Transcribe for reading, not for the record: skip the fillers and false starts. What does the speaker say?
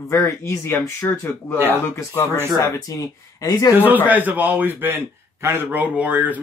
Very easy, I'm sure, to Lucas Glover and Sabatini. And these guys, those guys have always been kind of the road warriors.